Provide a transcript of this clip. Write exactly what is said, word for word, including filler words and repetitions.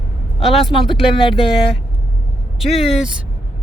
Allah'a ısmarladık Lemverde. Tschüss.